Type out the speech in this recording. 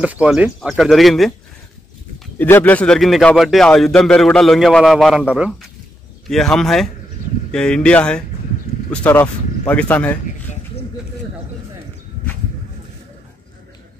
పోవాలి, అక్కడ జరిగింది. ఇదే ప్లేస్ జరిగింది కాబట్టి ఆ యుద్ధం పేరు కూడా లొంగేవాలా వార్ అంటారు. ఏ హమ్ హై, ఏ ఇండియా హై, ఉస్ తరఫ్ పాకిస్తాన్ హై.